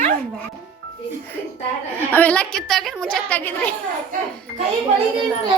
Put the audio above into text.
ಅವೆಲ್ಲ ಕಿತ್ತಾಗ ಮುಂಚೆ ತೆಗಿದ್ರಿ. ಕೈ.